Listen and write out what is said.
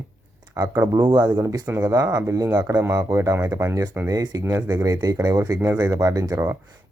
అక్కడ బ్లూగా అది కనిపిస్తుంది కదా ఆ బిల్డింగ్, అక్కడే మా కువైట్ ఆమె అయితే పనిచేస్తుంది. సిగ్నల్స్ దగ్గర అయితే ఇక్కడ ఎవరు సిగ్నల్స్ అయితే పాటించరు.